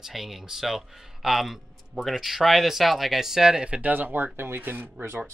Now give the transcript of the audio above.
Hanging. So we're going to try this out. Like I said, if it doesn't work, then we can resort.